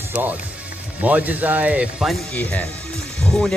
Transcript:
सौत मोजिज़ा फ़न की है। खून।